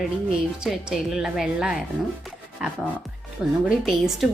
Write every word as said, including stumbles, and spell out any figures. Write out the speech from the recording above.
Already വേവിച്ച് വെച്ചതിലുള്ള വെള്ളമായിരുന്നു. അപ്പോൾ ഒന്നും കൂടി ടേസ്റ്റ്.